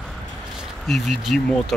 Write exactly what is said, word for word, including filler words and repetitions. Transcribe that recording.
E V D Motor.